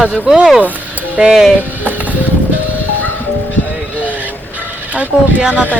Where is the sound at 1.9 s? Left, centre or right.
Right.